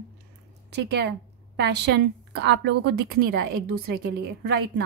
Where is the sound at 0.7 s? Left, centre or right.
Right.